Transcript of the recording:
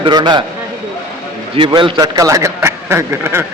द्रोणा, जीभेला चटका लागेल.